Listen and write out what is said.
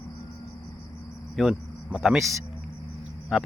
Yun, matamis.